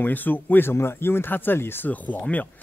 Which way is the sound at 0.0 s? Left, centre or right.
Left.